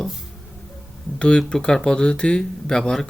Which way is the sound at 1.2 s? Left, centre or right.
Centre.